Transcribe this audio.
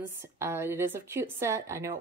It is a cute set. I know it